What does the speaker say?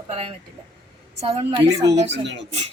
പറയാൻ പറ്റില്ല. സോ അതുകൊണ്ട് നല്ല കിളി പോകും സന്തോഷം. എന്നാണ് ഉദ്ദേശിച്ചത്.